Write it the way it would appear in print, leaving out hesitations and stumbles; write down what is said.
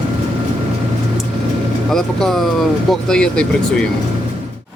Але поки Бог дає, то й працюємо.